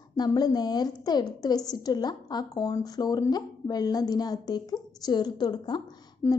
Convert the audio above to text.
നമ്മൾ നേരത്തെ എടുത്ത് വെച്ചിട്ടുള്ള ആ കോൺഫ്ലോറിന്റെ വെള്ളം ഇതിനകത്തേക്ക് ചേർത്ത് കൊടുക്കാം.